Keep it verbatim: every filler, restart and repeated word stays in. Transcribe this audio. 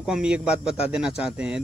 को हम एक बात बता देना चाहते हैं।